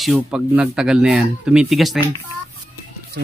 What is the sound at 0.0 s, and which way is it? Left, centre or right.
Speech, centre.